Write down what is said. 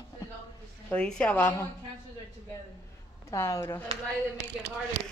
Lo dice abajo. Leo and Cancers are together. Tauro. That's why they make it harder.